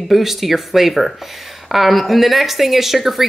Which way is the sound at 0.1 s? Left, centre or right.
Centre.